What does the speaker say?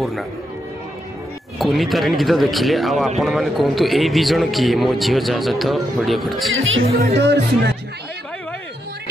କୁନି ତାରିଣୀ ଗୀତ ଦେଖିଲେ, ଆଉ ଆପଣମାନେ କୁହନ୍ତୁ ଏଇ 2 ଜଣ କିଏ? ମୋ ଝିଅ ଯାହା ସହିତ ଭିଡ଼ିଓ କରିଛି। ସୁନ୍ଦର ସୁନା।